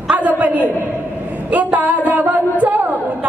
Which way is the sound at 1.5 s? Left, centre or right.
Right.